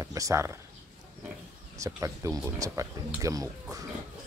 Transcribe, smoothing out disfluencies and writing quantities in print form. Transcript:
Besar, cepat tumbuh, cepat gemuk.